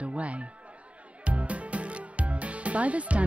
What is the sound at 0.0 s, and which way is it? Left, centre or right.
Music, right.